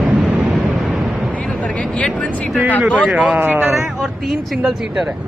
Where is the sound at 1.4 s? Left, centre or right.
Left.